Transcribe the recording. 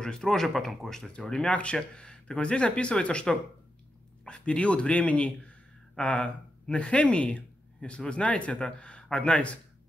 И строже, потом кое-что сделали мягче. Так вот здесь описывается, что в период времени Нехемии, если вы знаете, это одна из